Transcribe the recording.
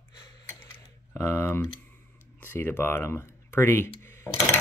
See the bottom. Pretty.